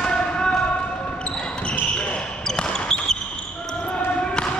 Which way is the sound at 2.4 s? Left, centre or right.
Centre.